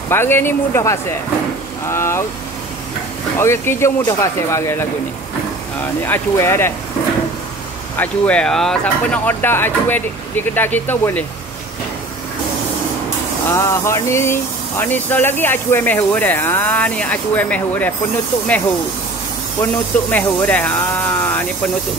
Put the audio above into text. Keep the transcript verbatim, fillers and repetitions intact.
Barang ni mudah pasal. Ha, orang kerja mudah pasal barang lagu ni. Ha, ni acuan dah. Acuan. Ha, siapa nak order acuan di, di kedai kita boleh. Ha, hak ni, hak ni satu lagi acuan mehu dah. Ha, ni acuan mehu dah, penutup mehu. Penutup mehu dah. Ha, ni penutup.